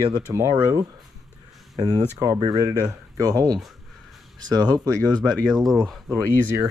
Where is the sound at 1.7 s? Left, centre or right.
Right.